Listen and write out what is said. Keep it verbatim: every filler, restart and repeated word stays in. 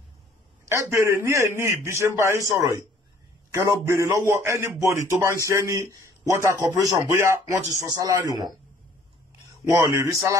Ẹ béèrè ní èní ìbí ṣe ń bá yín sọ̀rọ̀ yìí, kẹ́ lọ béèrè lọ́wọ́ anybody tó bá ń ṣe ní Water Corporation bóyá wọ́n ti san salary wọn. Wọn ò lè rí salary.